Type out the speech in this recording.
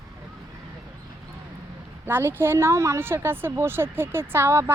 লালি খেয়ে নাও, মানুষের কাছে বসে থেকে চাওয়া।